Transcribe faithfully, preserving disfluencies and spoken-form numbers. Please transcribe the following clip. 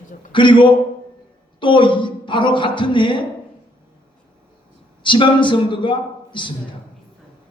그리고 또 바로 같은 해 지방선거가 있습니다.